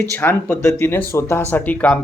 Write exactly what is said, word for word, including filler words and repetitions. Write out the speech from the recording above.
छान पद्धतीने स्वतःसाठी काम.